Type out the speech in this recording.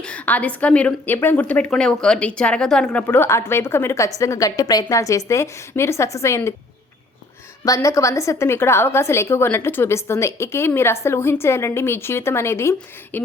ఆ దిశగా మీరు ఎప్పుడైనా గుర్తుపెట్టుకునే ఒకటి జరగదు అనుకున్నప్పుడు అటువైపుగా మీరు ఖచ్చితంగా గట్టి ప్రయత్నాలు చేస్తే మీరు సక్సెస్ అయ్యేందుకు 100కు 100% ఇక్కడ అవకాశాలు ఎక్కువగా ఉన్నట్లు చూపిస్తుంది. ఇక మీరు అస్సలు ఊహించలేరండి మీ జీవితం అనేది.